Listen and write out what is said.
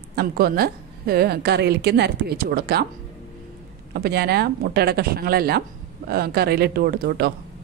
നമുക്കൊന്ന് കറിയിലേക്ക് നിരത്തി വെച്ച് കൊടുക്കാം. അപ്പോൾ ഞാൻ ആ മുട്ടയുടെ കഷ്ണങ്ങളെല്ലാം കറിയിലിട്ട് കൊടുത്തു കേട്ടോ.